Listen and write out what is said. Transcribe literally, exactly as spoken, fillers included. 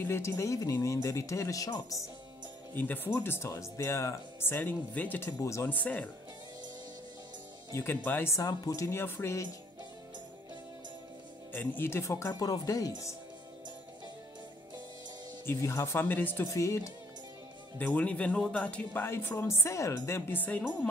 Late in the evening in the retail shops, in the food stores, they are selling vegetables on sale. You can buy some, put in your fridge, and eat it for a couple of days. If you have families to feed, they won't even know that you buy from sale. They'll be saying, oh.